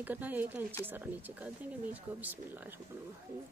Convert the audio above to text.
करना है, 1 इंच सारा नीचे कर देंगे बीज को। बिस्मिल्लाहिर्रहमानिर्रहीम।